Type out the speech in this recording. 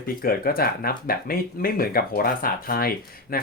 ปีเกิดก็จะนับแบบไม่เหมือนกับโหราศาสตร์ไทยนะ